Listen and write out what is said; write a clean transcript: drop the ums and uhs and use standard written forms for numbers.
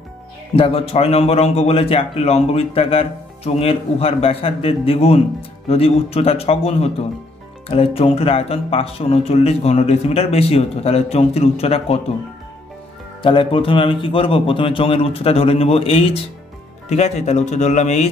দেখো 6 নম্বর অঙ্ক বলেছে একটি লম্ববৃত্তাকার চোঙের উহার ব্যাসার্ধের দ্বিগুণ যদি উচ্চতা 6 গুণ হতো তাহলে চোঙটির আয়তন 539 ঘন ডেসিমিটার বেশি হতো, তাহলে চোঙটির উচ্চতা কত? তাহলে প্রথমে আমি কি করব, প্রথমে চোঙের উচ্চতা ধরে নেব এইচ, ঠিক আছে? তাহলে উচ্চতা ধরলাম এইচ।